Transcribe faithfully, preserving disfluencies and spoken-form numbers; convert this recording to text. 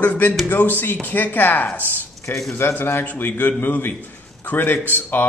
Would have been to go see Kick-Ass, okay, because that's an actually good movie. Critics are.